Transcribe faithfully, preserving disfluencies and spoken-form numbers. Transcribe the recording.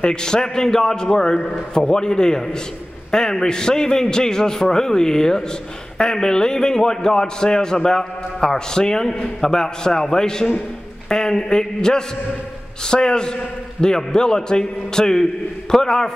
Accepting God's Word for what it is and receiving Jesus for who He is and believing what God says about our sin, about salvation. And it just says the ability to put our